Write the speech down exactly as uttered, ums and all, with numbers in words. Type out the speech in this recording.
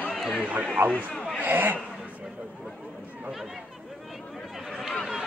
Halt auf. Hä?